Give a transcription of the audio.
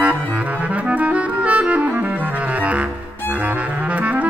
(no speech)